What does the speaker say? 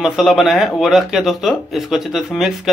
मसाला बना है वो रख के दोस्तों इसको अच्छी तरह से मिक्स कर।